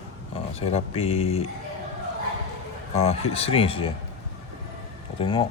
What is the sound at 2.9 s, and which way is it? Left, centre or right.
Speech, centre.